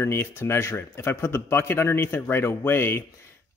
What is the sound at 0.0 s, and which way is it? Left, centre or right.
Speech, left.